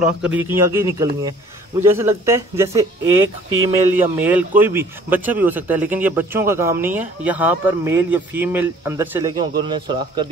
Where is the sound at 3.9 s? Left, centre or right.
Centre.